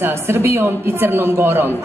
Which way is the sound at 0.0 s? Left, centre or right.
Right.